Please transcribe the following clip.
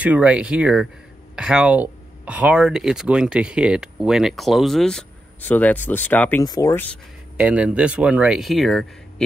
Two right here, how hard it's going to hit when it closes. So that's the stopping force. And then this one right here